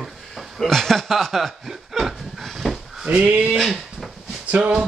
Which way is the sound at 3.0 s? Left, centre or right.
Right.